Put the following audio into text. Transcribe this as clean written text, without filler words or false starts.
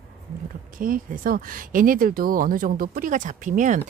이렇게. 그래서 얘네들도 어느 정도 뿌리가 잡히면